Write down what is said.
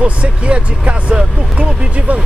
Você que é de casa do Clube de Vancouver.